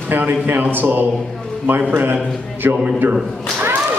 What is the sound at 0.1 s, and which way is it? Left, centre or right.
Speech, right.